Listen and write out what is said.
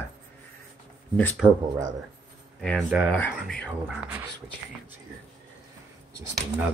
Miss Purple, rather. And let me hold on, let me switch hands here. Just another.